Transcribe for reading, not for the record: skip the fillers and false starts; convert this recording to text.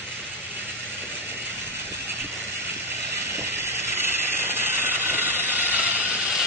(no speech)